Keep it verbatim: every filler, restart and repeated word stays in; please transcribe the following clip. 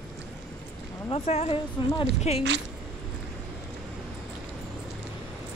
I'm gonna say I hear somebody's keys.